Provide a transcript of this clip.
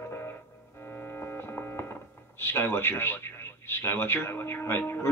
Skywatchers. Skywatcher? All right, we're